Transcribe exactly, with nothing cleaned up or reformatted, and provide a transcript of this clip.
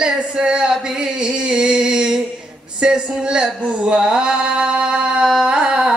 ලෙස අභි සෙස් ලැබුවා.